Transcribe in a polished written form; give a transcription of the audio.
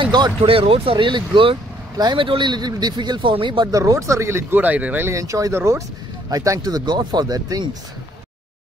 Thank God today roads are really good. Climate only a little bit difficult for me, but the roads are really good. I really enjoy the roads. I thank to the God for that things.